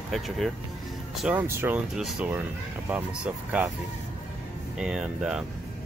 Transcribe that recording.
Hector here. So I'm strolling through the store and I bought myself a coffee, and